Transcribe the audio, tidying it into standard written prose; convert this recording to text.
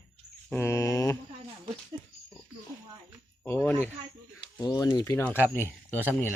โอ้ นี่ โอ้ นี่พี่น้องครับนี่ ตัวซ้ำนี่